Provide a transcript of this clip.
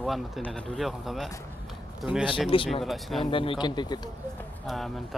Wan te na ka duriaw khamtam eh. English, English, man. And then we can take it. Mynta.